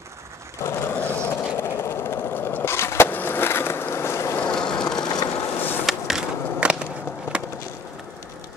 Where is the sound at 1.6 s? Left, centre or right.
Left.